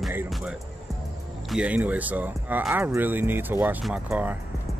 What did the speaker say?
Ate them, but yeah, anyway, so I really need to wash my car.